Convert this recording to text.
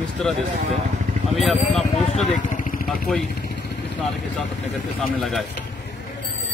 इस तरह दे सकते हैं। हम ये अपना पोस्टर एक हर कोई इस नारे के साथ अपने घर के सामने लगाए।